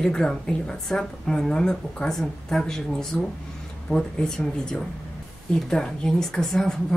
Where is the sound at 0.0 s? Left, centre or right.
Centre.